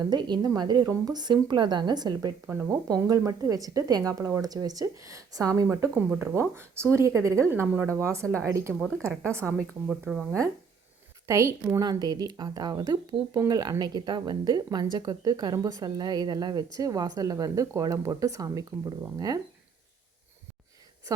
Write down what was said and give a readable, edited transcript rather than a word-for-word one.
வந்து இந்த மாதிரி ரொம்ப சிம்பிளாக தாங்க செலிப்ரேட் பண்ணுவோம். பொங்கல் மட்டும் வச்சுட்டு தேங்காய் பழம் உடச்சி வச்சு சாமி மட்டும் கும்பிட்டுருவோம். சூரிய கதிர்கள் நம்மளோட வாசலில் அடிக்கும்போது கரெக்டாக சாமி கும்பிட்டுருவாங்க. தை 3ஆம் தேதி, அதாவது பூப்பொங்கல் அன்னைக்கு தான் வந்து மஞ்சக்கொத்து, கரும்பு சல்லை இதெல்லாம் வச்சு வாசலில் வந்து கோலம் போட்டு சாமி கும்பிடுவாங்க.